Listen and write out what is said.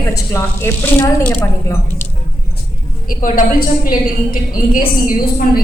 வச்சுக்கலாம். எப்படினாலும் நீங்கள் பண்ணிக்கலாம். இப்போ double chocolate in case நீங்கள் யூஸ் பண்ணுறீங்க.